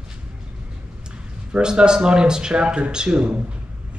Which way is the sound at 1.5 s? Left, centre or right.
Right.